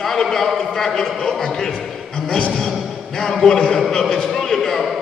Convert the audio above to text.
Not about the fact that, oh my goodness, I messed up. Now I'm going to hell. No, it's really about